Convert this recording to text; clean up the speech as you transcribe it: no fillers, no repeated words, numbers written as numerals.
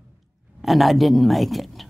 And I didn't make it.